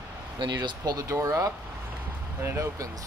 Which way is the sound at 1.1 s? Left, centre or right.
Right.